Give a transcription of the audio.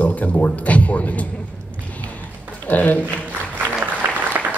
Can hoard it.